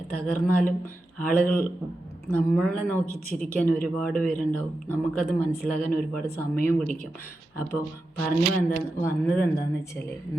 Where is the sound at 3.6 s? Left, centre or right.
Left.